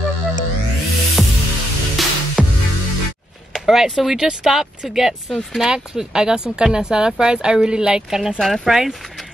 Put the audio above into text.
Alright, so we just stopped to get some snacks. I got some carne asada fries. I really like carne asada fries.